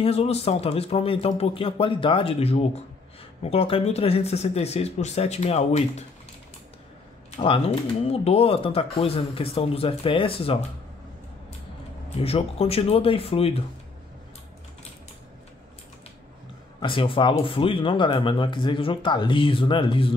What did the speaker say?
Resolução, talvez para aumentar um pouquinho a qualidade do jogo. Vamos colocar em 1366 por 768. Olha lá, não mudou tanta coisa na questão dos FPS, ó. E o jogo continua bem fluido. Assim, eu falo fluido não, galera, mas não é quer dizer que o jogo tá liso, né? Liso,